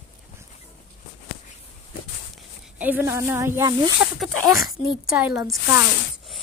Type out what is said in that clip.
Even, nou ja, nu heb ik het echt niet Thailand koud.